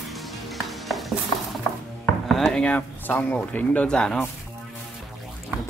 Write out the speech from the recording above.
Đấy anh em, xong ổ thính đơn giản không?